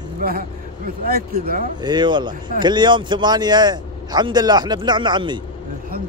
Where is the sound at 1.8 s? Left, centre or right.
Centre.